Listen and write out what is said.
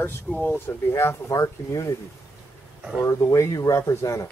Our schools, on behalf of our community, for the way you represent us.